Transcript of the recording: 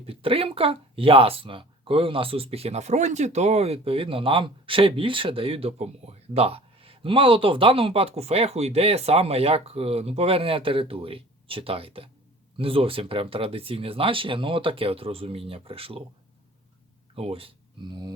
Підтримка, ясно. Коли у нас успіхи на фронті, то, відповідно, нам ще більше дають допомоги. Да. Ну, мало того, в даному випадку феху йде саме як ну, повернення територій. Читайте. Не зовсім прям традиційне значення, але таке от розуміння прийшло. Ось. Ну.